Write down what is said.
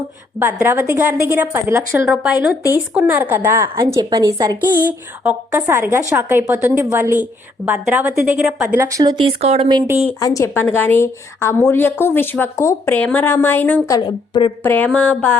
భద్రావతి గారి దగ్గర 10 లక్షల రూపాయలు తీసుకున్నారు కదా అని చెప్పనేసరికి ఒక్కసారిగా షాక్ అయిపోతుంది వల్లి. భద్రావతి దగ్గర 10 లక్షలు తీసుకోవడం ఏంటి అని చెప్పాను. కానీ అమూల్యకు విశ్వకు ప్రేమ రామాయణం ప్రేమ.